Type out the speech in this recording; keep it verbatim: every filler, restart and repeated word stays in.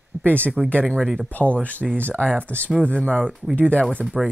Basically getting ready to polish these, I have to smooth them out. We do that with a